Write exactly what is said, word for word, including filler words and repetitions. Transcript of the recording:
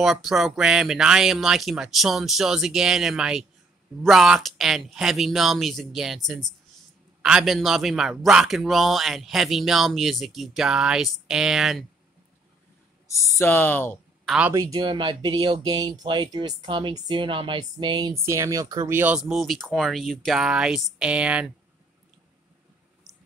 Program, and I am liking my children's shows again and my rock and heavy metal music again, since I've been loving my rock and roll and heavy metal music, you guys. And so I'll be doing my video game playthroughs coming soon on my main Samuel Carrillo's Movie Corner, you guys. And